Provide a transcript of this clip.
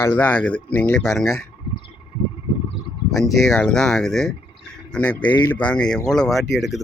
தான் ஆகுது. நீங்களே பாருங்கள், 5:15 தான் ஆகுது. ஆனால் வெயில் பாருங்கள் எவ்வளோ வாட்டி எடுக்குது.